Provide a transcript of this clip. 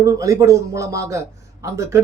வழிபடுவதன் மூலமாக அந்த